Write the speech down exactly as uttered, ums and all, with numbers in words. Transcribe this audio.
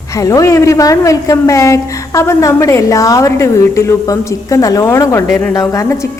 Hello everyone, welcome back. അപ്പം നമ്മുടെ എല്ലാവരുടെ വീട്ടിലും ഇപ്പം ചിക്കൻ നല്ലോണം കൊണ്ടുവരുന്നുണ്ടാവും. കാരണം ചിക്കൻ.